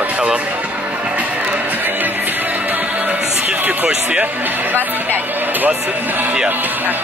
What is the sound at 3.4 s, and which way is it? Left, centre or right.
Music, right.